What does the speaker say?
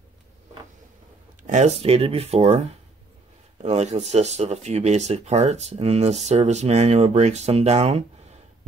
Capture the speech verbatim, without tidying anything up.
As stated before, it only consists of a few basic parts, and then this service manual breaks them down.